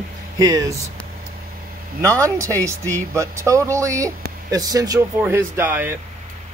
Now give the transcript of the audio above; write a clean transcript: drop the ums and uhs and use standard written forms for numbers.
His non-tasty but totally essential for his diet.